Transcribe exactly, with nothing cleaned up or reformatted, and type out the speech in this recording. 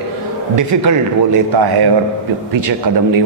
Difficult वो लेता है और पीछे कदम नहीं।